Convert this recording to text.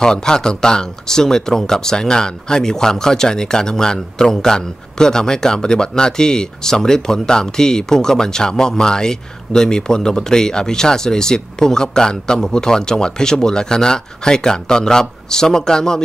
ธรภาคต่างๆ ซึ่งไม่ตรงกับสายงานให้มีความเข้าใจในการทำงานตรงกัน เพื่อทำให้การปฏิบัติหน้าที่สำเร็จผลตามที่ผู้บังคับบัญชามอบหมาย โดยมีพลตำรวจตรีอภิชาติสิริสิทธิ์ผู้บังคับการตำรวจภูธรจังหวัดเพชรบูรณ์และคณะให้การต้อนรับสำหรับการมอบ